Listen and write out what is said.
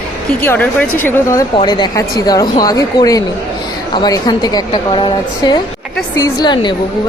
কি কি অর্ডার করেছি সেগুলো তোমাদের পরে দেখাচ্ছি, দাঁড়াও আগে করে নি। আবার এখান থেকে একটা করার আছে, একটা সিজলার নেবো।